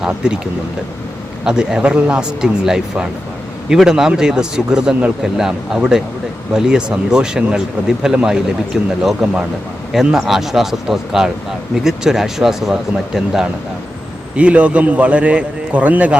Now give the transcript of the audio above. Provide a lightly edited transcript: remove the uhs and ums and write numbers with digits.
കാത്തിരിക്കുന്നുണ്ട്. അത് എവർലാസ്റ്റിംഗ് ലൈഫാണ്. ഇവിടെ നാം ചെയ്ത സുകൃതങ്ങൾക്കെല്ലാം അവിടെ വലിയ സന്തോഷങ്ങൾ പ്രതിഫലമായി ലഭിക്കുന്ന ലോകമാണ് എന്ന ആശ്വാസത്തെക്കാൾ മികച്ചൊരാശ്വാസവാക്ക് മറ്റെന്താണ്? ഈ ലോകം വളരെ കുറഞ്ഞ